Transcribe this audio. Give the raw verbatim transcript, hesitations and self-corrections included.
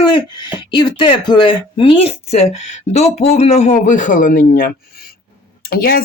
І в тепле місце до повного вихолонення. Я